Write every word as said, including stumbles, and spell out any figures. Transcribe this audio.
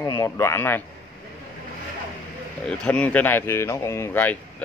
Một đoạn này, thân cây này thì nó còn gầy.